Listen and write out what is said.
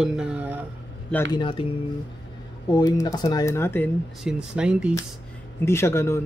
Na lagi nating o yung nakasanayan natin since 90s, hindi siya ganun.